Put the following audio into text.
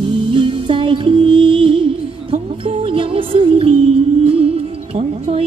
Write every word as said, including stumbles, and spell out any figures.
再见，痛苦有谁怜？开开。